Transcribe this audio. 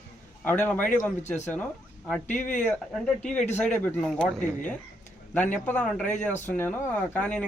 ఆవిడ బయటికి పంపించేసాను. ఆ టీవీ అంటే టీవీ ఎటు సైడే పెట్టున్నాం, గోడ టీవీ. దాన్ని నిప్పదామని ట్రై చేస్తున్నాను, కానీ.